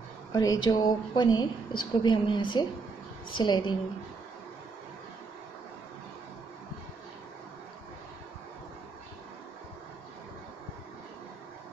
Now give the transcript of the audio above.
और ये जो ओपन है उसको भी हम यहाँ से सिलाई देंगे।